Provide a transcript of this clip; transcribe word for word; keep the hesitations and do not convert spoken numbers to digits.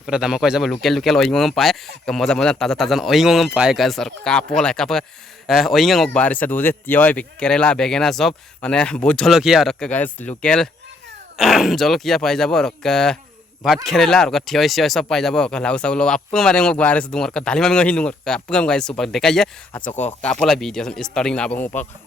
Pura dhamaka hoi jabo, local local oyingém paye, moja moja taja taja oyingém paye guys, odokké kapolai kapé oyingé ngok bari sé duji, tiyoi, kerela, begena sob, mane bhut jolokia, odokké guys, local jolokia pai jabo, odokké bhat kerela, odokké tiyoi siyoi sob pai jabo, odokké lau sau lau appíng mane ngok bari sé dung, odokké dalim amíng hin dung, odokké appíngém guys supak dekaiye, ajjoko kapolai video sém starting nabong supak.